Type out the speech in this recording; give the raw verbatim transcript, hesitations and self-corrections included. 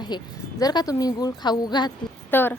आहे. जर का तुम्ही गूळ खाऊ घातला तर.